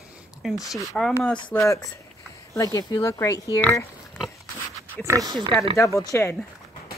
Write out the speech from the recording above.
And she almost looks like, if you look right here, it's like she's got a double chin.